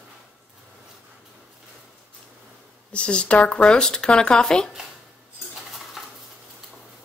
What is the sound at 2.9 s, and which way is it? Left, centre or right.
Speech, centre.